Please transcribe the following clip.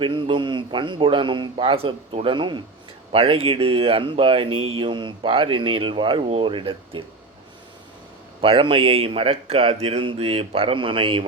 பின்பும் பண்புடனும் பாசத்துடனும் பழகிடு அன்பாய் நீயும் பாரினில் வாழ்வோரிடத்தில். பழமையை மறக்காதிருந்து பரமனை.